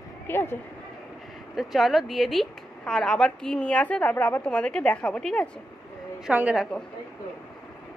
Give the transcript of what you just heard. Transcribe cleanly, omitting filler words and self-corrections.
ঠিক আছে? তো চলো দিয়ে দিক, আর আবার কি নিয়ে আসে তারপর আবার তোমাদেরকে দেখাবো, ঠিক আছে? সঙ্গে থাকো।